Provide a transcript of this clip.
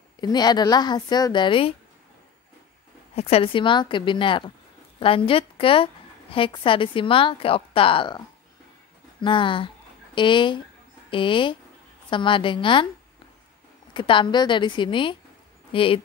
Ini adalah hasil dari heksadesimal ke biner. Lanjut ke heksadesimal ke oktal. Nah, E sama dengan, kita ambil dari sini, yaitu